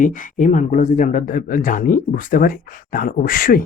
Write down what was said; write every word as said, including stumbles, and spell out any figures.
এই মানগুলো যদি আমরা জানি, বুঝতে পারি, তাহলে অবশ্যই।